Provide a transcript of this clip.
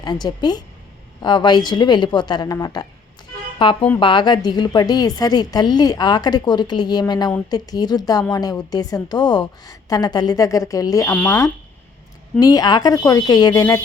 అని చెప్పి వైద్యులు వెళ్ళిపోతారన్నమాట. పాపం బాగా దిగులు పడి, సరే తల్లి ఆఖరి కోరికలు ఏమైనా ఉంటే తీరుద్దాము అనే ఉద్దేశంతో తన తల్లి దగ్గరికి వెళ్ళి, అమ్మా నీ ఆఖరి కోరిక ఏదైనా